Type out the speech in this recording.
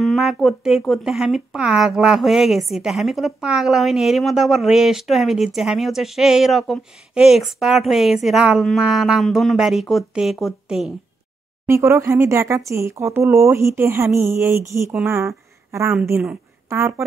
রান্না করতে করতে আমি পাগলা হয়ে গেছি। তা আমি কোনো পাগলা হয়নি, এর মধ্যে আবার রেস্টও আমি দিচ্ছি। আমি হচ্ছে সেই রকম এক্সপার্ট হয়ে গেছি রান্না রান্ধন বাড়ি করতে করতে। মনে করো আমি দেখাচ্ছি কত লো হিটে আমি এই ঘি কোনা রান্ধিনু। তারপরে।